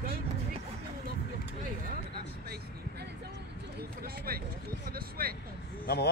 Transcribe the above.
Don't take the ball off your player. That space, Nico. Call for the switch. Call for the switch. Vamos.